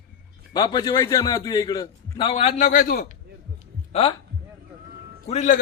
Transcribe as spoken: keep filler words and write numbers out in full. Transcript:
बापाची व्हायचं ना तू इकडं. नाव आज नाव काय तू? हा, कुठे?